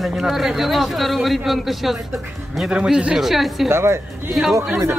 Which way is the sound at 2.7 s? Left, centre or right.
Centre.